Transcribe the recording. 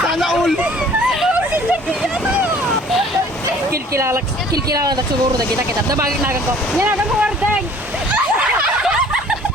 Sana all. Kilkilala, kilkilala na siguro dagita kita. Damagek naganko. Ania naganmo, Wardeng?